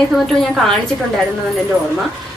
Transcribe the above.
മറ്റോ ഞാൻ കാണിച്ചിട്ടുണ്ടായിരുന്നു എന്റെ ഓർമ്മ.